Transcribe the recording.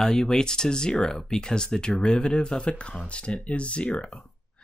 Evaluates to 0 because the derivative of a constant is 0.